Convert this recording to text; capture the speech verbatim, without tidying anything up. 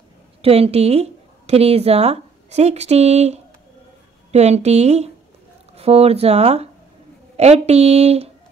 Twenty three za sixty, twenty four za eighty.